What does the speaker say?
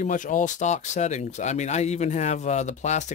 Much all stock settings. I mean, I even have the plastic